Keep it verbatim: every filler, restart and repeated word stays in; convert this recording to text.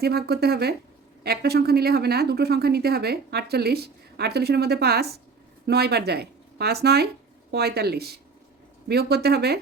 দিয়ে ভাগ করতে হবে। একটা সংখ্যা নিলে হবে না, দুটো সংখ্যা নিতে হবে। আটচল্লিশ, আটচল্লিশের মধ্যে পাঁচ নয় বার যায়, পাঁচ নয় পঁয়তাল্লিশ। বিয়োগ করতে হবে।